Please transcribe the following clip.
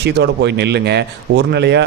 லட்சியத்தோடு போய் நில்லுங்க. ஒரு நிலையாக.